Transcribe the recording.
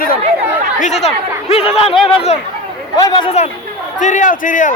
পিছে যান, পিছে যান, ওই পাশে যান, ওই পাশে যান, সিরিয়াল সিরিয়াল।